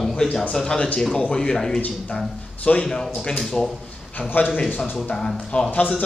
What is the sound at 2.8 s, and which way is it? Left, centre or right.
Speech, centre.